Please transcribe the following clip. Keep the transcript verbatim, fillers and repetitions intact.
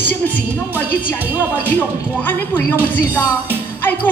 省钱拢无去食药啊，无去用肝，按呢袂用得啦，爱阁。